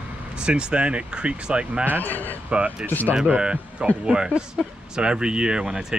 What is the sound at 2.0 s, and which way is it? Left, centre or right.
Speech, left.